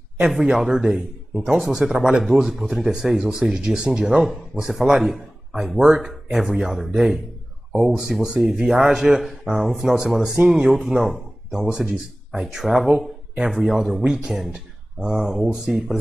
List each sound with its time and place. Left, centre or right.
0.4 s a man's voice: centre
11.6 s a man's voice: centre
11.9 s speech: centre